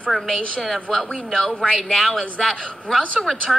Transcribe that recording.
Information of what we know right now is that Russell returned.